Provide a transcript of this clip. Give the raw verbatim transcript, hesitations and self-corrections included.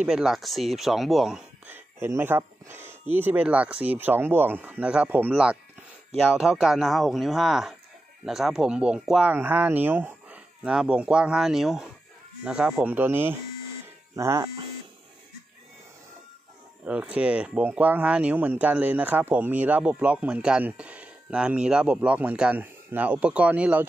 เป็นหลักสี่สิบสองบ่วง เห็นไหมครับ ยี่สิบเอ็ดหลักสี่สิบสองบ่วงนะครับผมหลัก ยาวเท่ากันนะฮะหกนิ้วห้านะครับผมบ่วงกว้างห้านิ้ว นะบ่วงกว้างห้านิ้ว นะครับผมตัวนี้ นะฮะ โอเคบ่วงกว้างห้านิ้วเหมือนกันเลยนะครับผมมีระบบล็อกเหมือนกัน นะมีระบบล็อกเหมือนกันนะอุปกรณ์นี้เรา